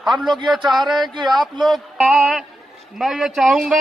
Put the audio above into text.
हम लोग ये चाह रहे हैं कि आप लोग, मैं ये चाहूंगा।